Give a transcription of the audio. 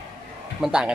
มันต่างกัน